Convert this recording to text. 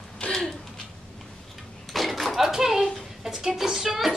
Okay, let's get this swords.